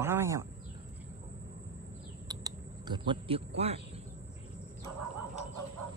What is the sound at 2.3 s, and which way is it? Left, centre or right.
Typing, centre.